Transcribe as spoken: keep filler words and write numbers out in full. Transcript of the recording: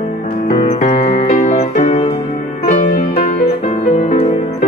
(no speech)